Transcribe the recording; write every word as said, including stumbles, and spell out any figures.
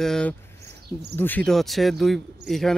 দূষিত হচ্ছে। দুই এখানে।